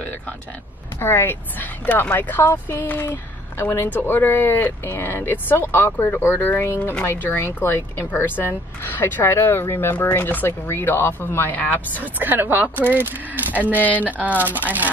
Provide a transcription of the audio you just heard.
Their content. All right, got my coffee. I went in to order it, and it's so awkward ordering my drink like in person. I try to remember and just like read off of my app, so it's kind of awkward. And then I